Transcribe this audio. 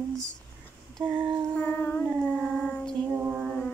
Down at your